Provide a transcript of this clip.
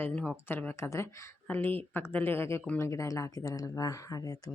ಇದನ್ನು ಹೋಗ್ತಾ ಇರಬೇಕಾದ್ರೆ ಅಲ್ಲಿ ಪಕ್ಕದಲ್ಲಿ ಹಾಗೆ ಕುಂಬಳ ಗಿಡ ಎಲ್ಲ ಹಾಕಿದಾರಲ್ವ, ಹಾಗೆ.